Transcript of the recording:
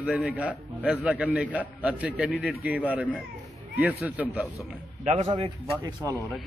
देने का, फैसला करने का, अच्छे कैंडिडेट के बारे में, ये सिस्टम था उस समय। डागर साहब, एक सवाल हो रहा है।